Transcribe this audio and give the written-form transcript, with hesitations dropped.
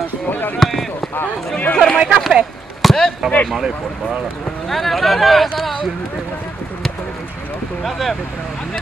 Pozor, moje kafe. Malý fotbal.